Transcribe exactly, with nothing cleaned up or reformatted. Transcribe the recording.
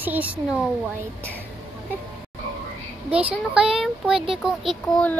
Si Snow White. Guys, ano kaya yung pwede kong i-color?